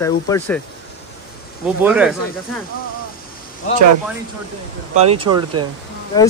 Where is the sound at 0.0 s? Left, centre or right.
Centre.